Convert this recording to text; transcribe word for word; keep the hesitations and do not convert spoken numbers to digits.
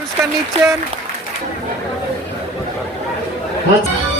পুরস্কার নিচ্ছেন। আচ্ছা।